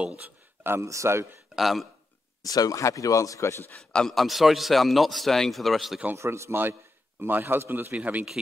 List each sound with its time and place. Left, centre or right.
0.0 s speech: right
0.7 s speech: right
1.5 s a man's voice: centre
2.4 s speech: left
3.7 s a man's voice: centre
6.1 s a man's voice: right
7.9 s speech: right